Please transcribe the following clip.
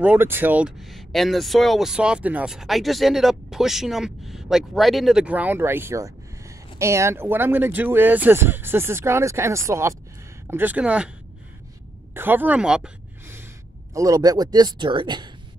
Rototilled and the soil was soft enough, I just ended up pushing them like right into the ground right here. And what I'm going to do is since this ground is kind of soft, I'm just going to cover them up a little bit with this dirt.